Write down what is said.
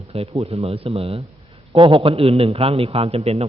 เคยพูดเสมอๆโกหกคนอื่นหนึ่งครั้งมีความจำเป็นต้อง